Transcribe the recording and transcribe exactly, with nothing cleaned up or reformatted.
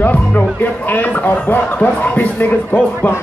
Up, no ifs, ands, or buts, bust, bitch niggas go bump.